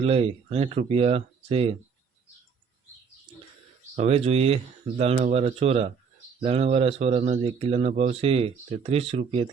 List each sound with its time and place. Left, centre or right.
0.0 s speech: right
3.9 s speech: right